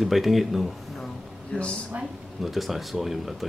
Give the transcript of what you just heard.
He biting it? No. No, just No, why? No, just now I saw him. I thought.